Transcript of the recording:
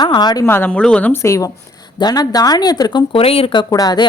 ஆடி மாதம் முழுவதும் செய்வோம். தன தானியத்திற்கும் குறை இருக்கக்கூடாது.